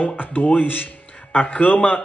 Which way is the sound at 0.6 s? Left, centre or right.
Left.